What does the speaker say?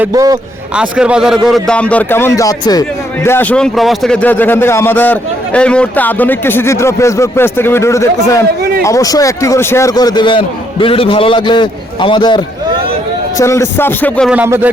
দেখবো আজকের বাজারে গরুর দাম দর কেমন যাচ্ছে। দেশ এবং প্রবাস থেকে যে যেখান থেকে আমাদের এই মুহূর্তে আধুনিক কৃষিচিত্র ফেসবুক পেজ থেকে ভিডিওটি দেখতেছেন, অবশ্যই একটি করে শেয়ার করে দেবেন। ভিডিওটি ভালো লাগলে আমাদের চ্যানেলটি সাবস্ক্রাইব করবেন। আমরা।